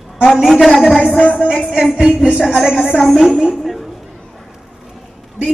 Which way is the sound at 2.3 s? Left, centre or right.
Centre.